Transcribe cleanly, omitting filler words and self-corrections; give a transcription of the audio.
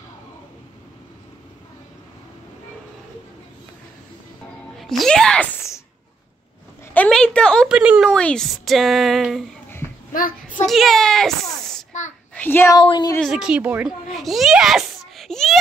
Yes! It made the opening noise. Dun. Yes! Yeah, all we need is a keyboard. Yes! Yes!